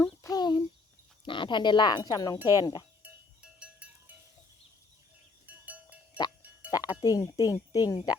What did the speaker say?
น้องแทน หนาทันได้ล้างซ้ำน้องแทนกะ ตะตะติงติงติงตะ